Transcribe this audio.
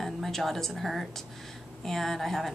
And my jaw doesn't hurt, and I haven't